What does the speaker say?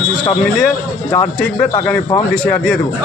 Staff মিলিয়ে যার টিকবে তাকে আমি ফর্ম ডিসিআর দিয়ে দেবো।